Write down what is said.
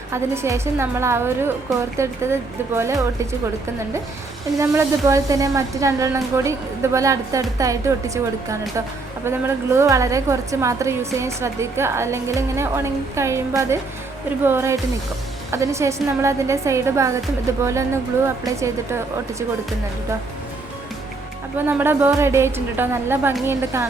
അതിനുശേഷം നമ്മൾ ആ ഒരു കോർത്തെടുത്തത് ഇതുപോലെ ഒട്ടിച്ച് കൊടുക്കുന്നുണ്ട്. ഇനി നമ്മളിതുപോലെ തന്നെ മറ്റു രണ്ടെണ്ണം കൂടി ഇതുപോലെ അടുത്തടുത്തായിട്ട് ഒട്ടിച്ച് കൊടുക്കുകയാണ് കേട്ടോ. അപ്പോൾ നമ്മൾ ഗ്ലൂ വളരെ കുറച്ച് മാത്രം യൂസ് ചെയ്യാൻ ശ്രദ്ധിക്കുക, അല്ലെങ്കിൽ ഇങ്ങനെ ഉണങ്ങി കഴിയുമ്പോൾ അത് ഒരു ബോറായിട്ട് നിൽക്കും. അതിനുശേഷം നമ്മൾ അതിന്റെ സൈഡ് ഭാഗത്തും ഇതുപോലെ ഒന്ന് ഗ്ലൂ അപ്ലൈ ചെയ്തിട്ട് ഒട്ടിച്ച് കൊടുക്കുന്നുണ്ട് കേട്ടോ. അപ്പോൾ നമ്മുടെ ബോ റെഡി ആയിട്ടുണ്ട് കേട്ടോ. നല്ല ഭംഗിയുണ്ട് കാണാൻ.